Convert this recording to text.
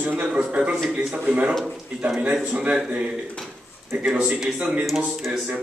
Del respeto al ciclista primero y también la difusión de que los ciclistas mismos.